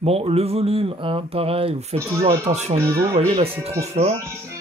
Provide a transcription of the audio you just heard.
Bon, le volume, hein, pareil, vous faites toujours attention au niveau. Vous voyez, là, c'est trop fort.